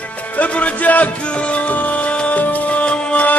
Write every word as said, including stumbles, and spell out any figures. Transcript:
برجاكم.